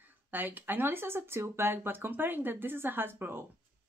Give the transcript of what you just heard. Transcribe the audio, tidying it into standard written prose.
Like, I know this is a 2-pack, but comparing that this is a Hasbro.